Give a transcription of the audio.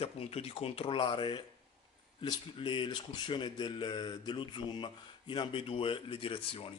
Appunto di controllare l'escursione dello zoom in ambedue le direzioni.